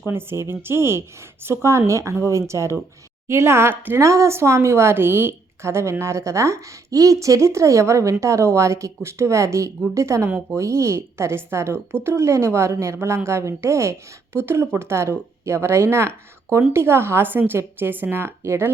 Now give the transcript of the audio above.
సేవించి సుఖాన్ని అనుభవించారు. ఇలా త్రినాథస్వామి వారి కథ విన్నారు కదా. ఈ చరిత్ర ఎవరు వింటారో వారికి కుష్ఠవ్యాధి, గుడ్డితనము పోయి తరిస్తారు. పుత్రులు లేని వారు నిర్మలంగా వింటే పుత్రులు పుడతారు. ఎవరైనా కొంటిగా హాస్యం చేసిన ఎడల.